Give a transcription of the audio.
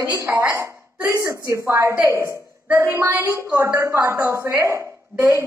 Has 365 days. The remaining quarter part of a day.